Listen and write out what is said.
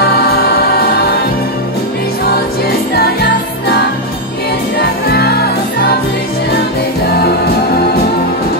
Když holčesta jasna, hvězda krásná, přišla mi dát.